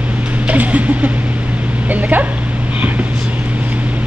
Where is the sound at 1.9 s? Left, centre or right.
Right.